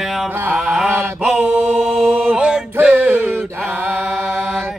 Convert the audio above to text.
I born to die?